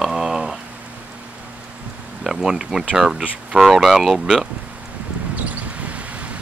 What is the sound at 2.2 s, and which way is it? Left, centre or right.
Speech, centre.